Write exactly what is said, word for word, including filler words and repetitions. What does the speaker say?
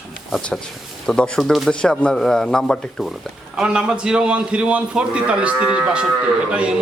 আচ্ছা আচ্ছা, তো দর্শকদের উদ্দেশ্যে আপনার নাম্বারটা একটু বলে দেন। আমার number zero one three one four তেতাল্লিশ তিরিশ বাষট্টি, এটা।